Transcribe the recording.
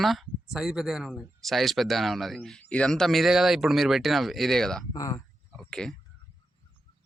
Size పెద్దగానే ఉన్నది. Size పెద్దగానే ఉన్నది. ఇదంతా మీదే కదా? ఇప్పుడు మీరు పెట్టిన ఇదే కదా? ఆ. ఓకే.